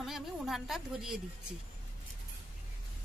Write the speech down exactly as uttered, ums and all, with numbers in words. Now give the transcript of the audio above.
আমি উনানটা ধরিয়ে দিচ্ছি।